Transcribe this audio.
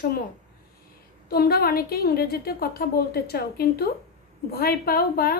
তোমরা অনেকে ইংরেজিতে কথা বলতে চাও কিন্তু ভয় পাও বা।